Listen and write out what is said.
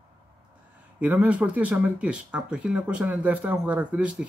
Οι Ηνωμένες Πολιτείες Αμερικής από το 1997 έχουν χαρακτηρίσει τη